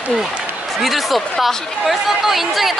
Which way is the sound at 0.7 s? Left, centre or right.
Centre.